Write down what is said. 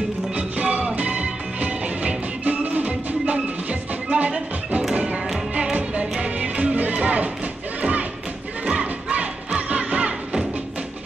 Doodle joy. A Yankee Doodle went to London just to ride a pony and that Yankee Doodle boy. To the right, to the left, right, up, up, up.